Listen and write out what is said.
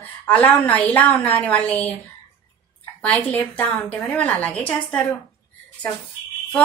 అలా ఉన్నా ఇలా ఉన్నా అని వాళ్ళని పైకి లేపుతా ఉంటే మరి వాళ్ళు అలాగే చేస్తారు. సో.